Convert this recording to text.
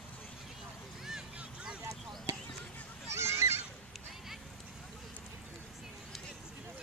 Not doing anything. My dad talked about it. Or if it's an